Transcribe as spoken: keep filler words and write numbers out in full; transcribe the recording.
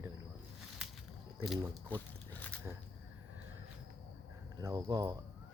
โดยรวม เป็นมังคุดนะ เราก็